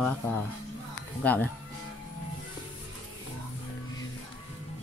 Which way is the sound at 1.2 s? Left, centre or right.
Centre.